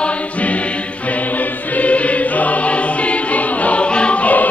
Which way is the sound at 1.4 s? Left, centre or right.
Left.